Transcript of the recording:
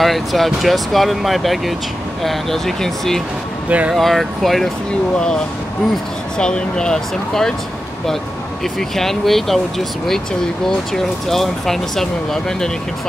Alright, so I've just gotten my baggage, and as you can see, there are quite a few booths selling SIM cards. But if you can wait, I would just wait till you go to your hotel and find a 7-Eleven, then you can